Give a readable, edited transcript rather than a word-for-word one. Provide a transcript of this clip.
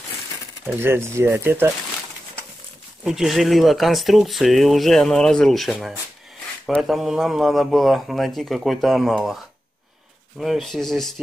Взять, сделать. Это утяжелило конструкцию, и уже оно разрушенное. Поэтому нам надо было найти какой-то аналог. Ну и в связи с